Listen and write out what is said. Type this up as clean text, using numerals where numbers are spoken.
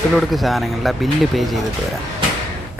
Took സാധനങ്ങളുടെ bill pay ചെയ്തിട്ട് വരാം.